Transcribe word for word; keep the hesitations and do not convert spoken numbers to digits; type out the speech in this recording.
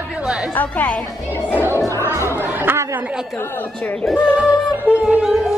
Okay. I have it on the echo feature.